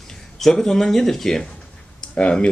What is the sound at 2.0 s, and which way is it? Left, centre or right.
Speech, centre.